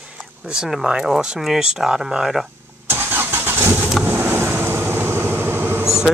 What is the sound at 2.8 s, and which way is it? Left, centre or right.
Vehicle, right.